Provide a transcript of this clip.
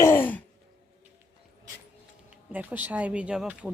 দেখো সাহেবি জবা ফুল।